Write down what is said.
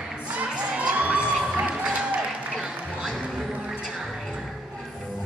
So I sent to him, I said, you come one more time.